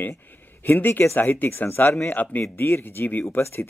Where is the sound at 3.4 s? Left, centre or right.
Left.